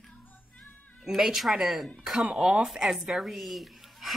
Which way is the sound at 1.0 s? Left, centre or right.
Centre.